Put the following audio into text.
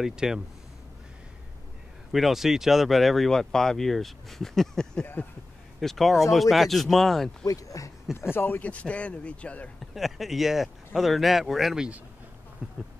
Tim. We don't see each other but every, what, 5 years. Yeah. His car almost matches mine. That's all we can stand of each other. Yeah. Other than that, we're enemies.